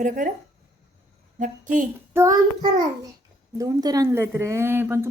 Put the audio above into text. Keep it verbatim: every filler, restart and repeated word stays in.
खरं खरं नक्की? दोन तर आणले. दोन तर आणलेत रे, पण तू.